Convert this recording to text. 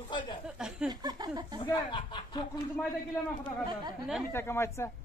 Sizga 9-mayda kelaman, xudo xohlasa. Hamid akam aytsa.